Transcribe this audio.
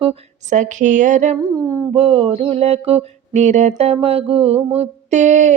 సఖియరంబోరులకు నిరతమగు ముత్తే.